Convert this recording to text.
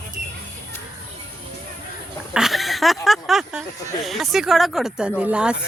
లాసి కూడా కొడుతుంది. లాసి.